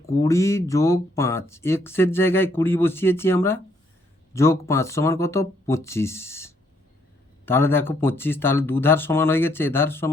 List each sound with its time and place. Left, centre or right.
0.0 s speech: centre